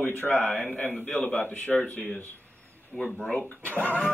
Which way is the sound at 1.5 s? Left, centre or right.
Left.